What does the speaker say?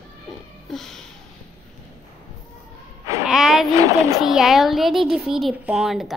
As you can see, I already defeated Pond.